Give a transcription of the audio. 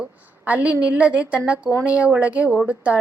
ಅಲ್ಲಿ ನಿಲ್ಲದೆ ತನ್ನ ಕೋಣೆಯ ಒಳಗೆ ಓಡುತ್ತಾಳೆ.